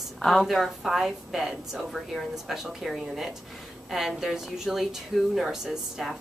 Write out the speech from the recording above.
There are 5 beds over here in the special care unit, and there's usually 2 nurses staffed.